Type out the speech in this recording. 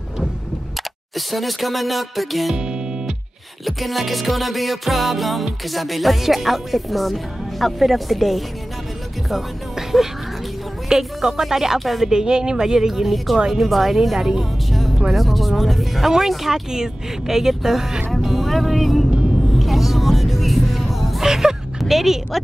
The sun is coming up again. Looking like it's gonna be a problem. 'Cause I be What's your outfit, Mom? Outfit of the day. Go. Kayak Koko tadi outfit of the day-nya ini baju dari Uniqlo, ini bawah ini dari mana Koko bilang tadi? I'm wearing khakis, kayak gitu. I'm wearing casual. Daddy, what's